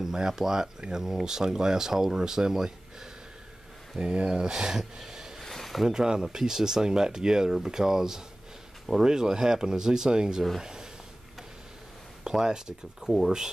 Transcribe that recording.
Maplite and a little sunglass holder assembly. And I've been trying to piece this thing back together because what originally happened is these things are plastic, of course.